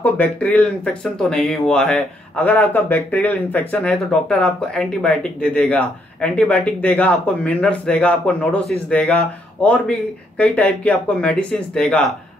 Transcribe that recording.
आपको bacterial infection तो नहीं हुआ है। अगर आपका बैक्टीरियल इन्फेक्शन है तो डॉक्टर आपको एंटीबायोटिक दे देगा, एंटीबायोटिक देगा, आपको मिनरल्स देगा, आपको नोडोसिस देगा और भी कई टाइप की आपको मेडिसिन देगा।